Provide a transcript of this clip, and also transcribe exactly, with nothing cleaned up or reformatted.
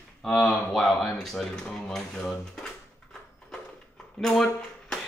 Uh, wow, I am excited. Oh my god. You know what?